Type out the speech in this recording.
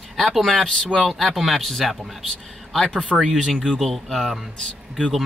Apple Maps, well, Apple Maps is Apple Maps. I prefer using Google.